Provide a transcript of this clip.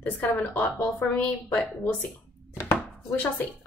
This is kind of an oddball for me, but we'll see. We shall see.